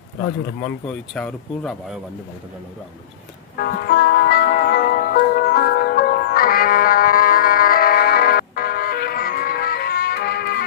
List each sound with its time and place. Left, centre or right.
0.8 s speech: centre
3.5 s music: left